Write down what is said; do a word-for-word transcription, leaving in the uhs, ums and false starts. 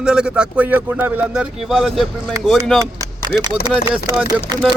వందలకు తక్కువ ఇవ్వకుండా వీళ్ళందరికీ ఇవ్వాలని చెప్పి మేము కోరినాం. రేపు పొద్దున చేస్తామని చెప్తున్నారు.